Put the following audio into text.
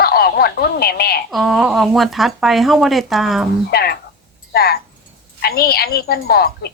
ออกงวดรุ่นแม่แม่ อ๋อ ออกงวดถัดไปเฮาบ่ได้ตาม จ้ะจ้ะอันนี้เพิ่นบอก